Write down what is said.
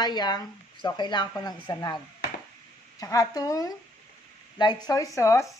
Sayang, so kailangan ko ng isanag. Tsaka itong light soy sauce.